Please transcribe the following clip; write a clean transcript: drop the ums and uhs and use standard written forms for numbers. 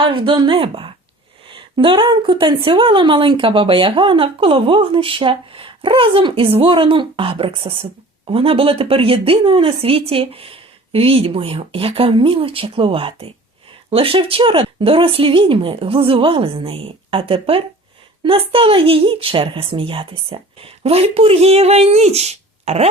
Аж до неба. До ранку танцювала маленька баба Яга навколо вогнища разом із вороном Абраксасом. Вона була тепер єдиною на світі відьмою, яка вміла чаклувати. Лише вчора дорослі відьми глузували з неї, а тепер настала її черга сміятися. Вальпургієва ніч!